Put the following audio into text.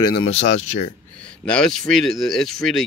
In the massage chair. Now it's free to